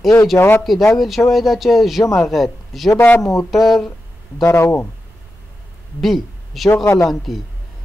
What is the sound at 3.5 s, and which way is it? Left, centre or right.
Speech, centre.